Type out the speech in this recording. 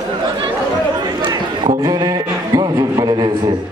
Kocaeli Gölcük Belediyesi.